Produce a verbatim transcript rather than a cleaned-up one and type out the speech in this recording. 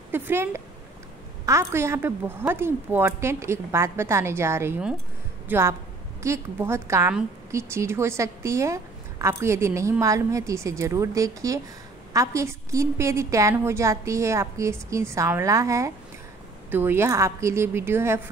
तो फ्रेंड, आपको यहाँ पे बहुत ही इम्पोर्टेंट एक बात बताने जा रही हूँ जो आपके एक बहुत काम की चीज़ हो सकती है। आपको यदि नहीं मालूम है तो इसे ज़रूर देखिए। आपकी स्किन पे यदि टैन हो जाती है, आपकी स्किन सांवला है, तो यह आपके लिए वीडियो है।